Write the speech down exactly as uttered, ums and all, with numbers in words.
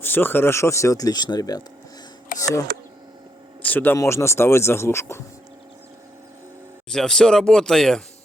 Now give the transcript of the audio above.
Все хорошо, все отлично, ребят. Все. Сюда можно ставить заглушку. Все, все работает.